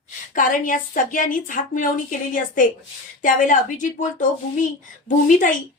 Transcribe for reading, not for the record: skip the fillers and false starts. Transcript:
कारण या सगळ्यांनीच हातमिळवणी केलेली असते. त्यावेळेला अभिजित बोलतो, भूमी, भूमिताई.